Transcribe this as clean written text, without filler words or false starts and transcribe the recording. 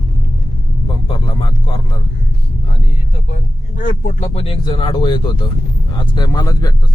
बंपरला माग कॉर्नर. आणि इथं पण एअरपोर्टला पण एक जण आडवं येत होतं. आज काय मलाच भेटत.